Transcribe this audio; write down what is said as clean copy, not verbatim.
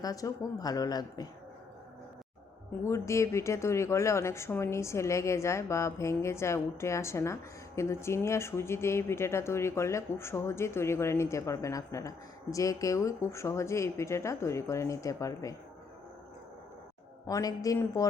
কাছেও খুব ভালো লাগবে। গুড় দিয়ে পিঠে তৈরি করলে অনেক সময় নিচে লেগে যায় বা ভেঙে যায়, উঠে আসে না, কিন্তু চিনি আর সুজি দিয়ে এই পিঠেটা তৈরি করলে খুব সহজেই তৈরি করে নিতে পারবেন আপনারা। যে কেউই খুব সহজে এই পিঠেটা তৈরি করে নিতে পারবে। অনেক দিন পর।